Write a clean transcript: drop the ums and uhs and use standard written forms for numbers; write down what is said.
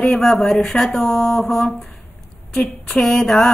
वर्षतोः। चिच्छेद।